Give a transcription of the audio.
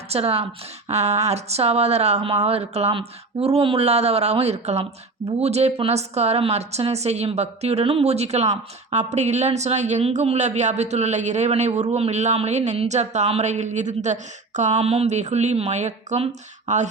அர்ச்சாவதாரமாக இருக்கலாம், உருவம் இல்லாதவராகவும் இருக்கலாம். பூஜை புனஸ்காரம் அர்ச்சனை செய்யும் பக்தியுடனும் பூஜிக்கலாம். அப்படி இல்லைன்னு சொன்னால் எங்கும் உள்ள வியாபித்துள்ள இறைவனை உருவம் இல்லாமலேயே நெஞ்ச தாமரையில் இருந்த காமம், வெகுளி, மயக்கம் ஆகிய.